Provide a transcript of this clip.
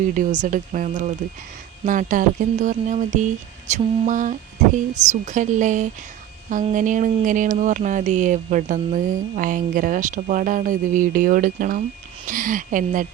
Videos എടുക്കണമെന്നുള്ളത്. നാട്ടുകാർക്ക് എന്ത് പറഞ്ഞാൽ മതി, ചുമ്മാ ഇത് സുഖമല്ലേ, അങ്ങനെയാണ് ഇങ്ങനെയാണെന്ന് പറഞ്ഞാൽ മതി. എവിടെ നിന്ന് ഭയങ്കര കഷ്ടപ്പാടാണ് ഇത്. വീഡിയോ എടുക്കണം, എന്നിട്ട്.